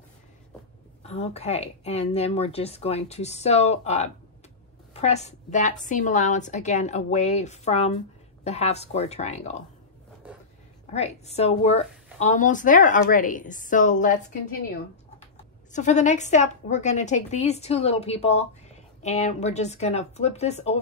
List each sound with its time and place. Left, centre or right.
1.0 s a woman's voice: left
10.9 s a woman's voice: left
15.7 s a woman's voice: left